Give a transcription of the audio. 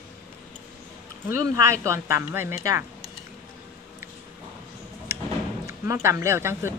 ลืมถ่ายตอนตำไว้แม่จ้า มาตำแล้วจั่งคิด